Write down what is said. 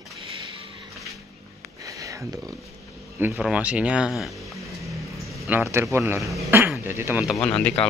Untuk informasinya nomor telepon lur. Jadi teman-teman nanti kalau